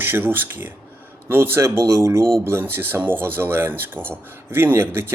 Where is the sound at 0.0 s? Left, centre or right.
Right.